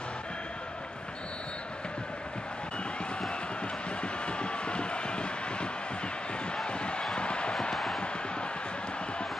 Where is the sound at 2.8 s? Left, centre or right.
Left.